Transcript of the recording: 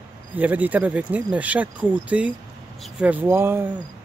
Il y avait des tables à pique-nique, mais chaque côté, tu pouvais voir.